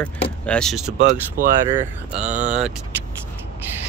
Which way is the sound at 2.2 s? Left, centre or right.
Right.